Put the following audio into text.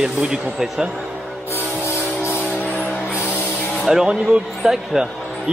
Il y a le bruit du compresseur. Alors au niveau obstacle,